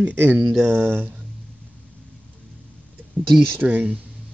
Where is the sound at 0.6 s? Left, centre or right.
Right.